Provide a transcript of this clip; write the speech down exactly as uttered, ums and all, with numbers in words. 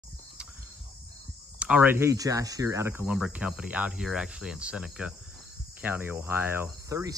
All right, hey, Josh here, Attica Lumber Company, out here actually in Seneca County, Ohio. thirty.